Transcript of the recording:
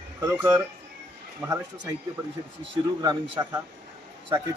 खरोखर महाराष्ट्र साहित्य परिषदेची शिरूर ग्रामीण शाखेचे.